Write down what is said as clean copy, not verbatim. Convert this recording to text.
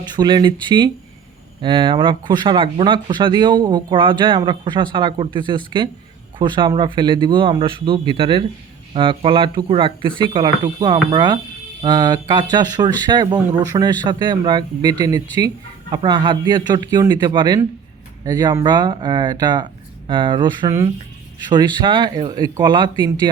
ছুলে নিচ্ছি। আমরা খোসা রাখবো না, খোসা দিয়েও করা যায়। আমরা খোসা ছাড়া করতেছি আজকে। খোসা আমরা ফেলে দিব, আমরা শুধু ভিতরের কলাটুকু রাখতেছি। কলাটুকু আমরা কাঁচা সরিষা এবং রসুনের সাথে আমরা বেটে নিচ্ছি। আপনারা হাত দিয়ে চটকিয়েও নিতে পারেন। এই যে আমরা এটা রসুন, সরিষা, এই কলা তিনটি।